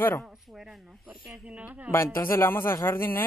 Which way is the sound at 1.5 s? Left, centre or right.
Right.